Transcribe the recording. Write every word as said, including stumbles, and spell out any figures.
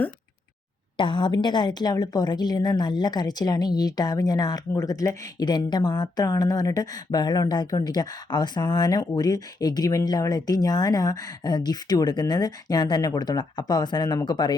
ടാബിന്റെ കാര്യത്തിൽ അവൾ പുറകിലിരുന്ന് നല്ല കരച്ചിലാണ്. ഈ ടാബ് ഞാൻ ആർക്കും കൊടുക്കത്തില്ല, ഇതെന്റെ മാത്രമാണെന്ന് പറഞ്ഞിട്ട് ബഹളം ഉണ്ടാക്കിക്കൊണ്ടിരിക്കുക. അവസാനം ഒരു എഗ്രിമെൻറ്റിൽ അവളെത്തി, ഞാൻ ആ ഗിഫ്റ്റ് കൊടുക്കുന്നത് ഞാൻ തന്നെ കൊടുത്തോളാം. അപ്പോൾ അവസാനം നമുക്ക് പറയാം.